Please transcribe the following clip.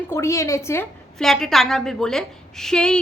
করিয়ে এনেছে ফ্ল্যাটে টাঙাবে বলে, সেই।